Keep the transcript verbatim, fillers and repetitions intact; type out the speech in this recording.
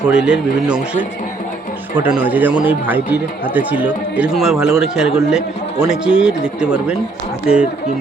শরীরের বিভিন্ন অংশে ফোটানো হয়েছে, যেমন এই ভাইটির হাতে ছিল। এরকমভাবে ভালো করে খেয়াল করলে অনেকের দেখতে পারবেন হাতের।